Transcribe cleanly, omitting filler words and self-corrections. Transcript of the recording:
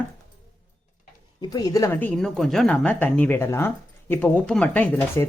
இப்போ இதில் வந்து இன்னும் கொஞ்சம் நாம் தண்ணி விடலாம். இப்போ உப்பு மட்டும் இதில் சேர்த்து.